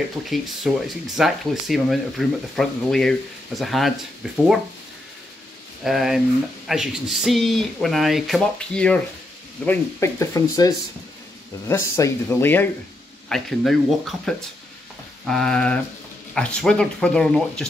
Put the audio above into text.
Replicates, so it's exactly the same amount of room at the front of the layout as I had before. As you can see, when I come up here, the one big difference is this side of the layout, I can now walk up it. I swithered whether or not just